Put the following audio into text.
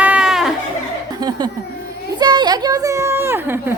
이제 여기 오세요.